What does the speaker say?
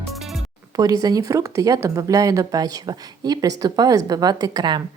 Порізані фрукти я додаю до печива і приступаю збивати крем.